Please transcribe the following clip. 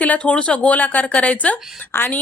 तिला थोडंसं गोल आकार करायचं आणि.